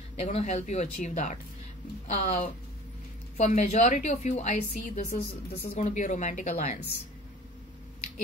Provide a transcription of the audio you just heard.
They're going to help you achieve that. For majority of you, I see this is going to be a romantic alliance.